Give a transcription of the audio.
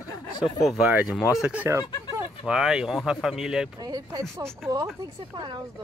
Seu covarde, mostra que você é... Vai, honra a família aí. Aí ele pede socorro, tem que separar os dois.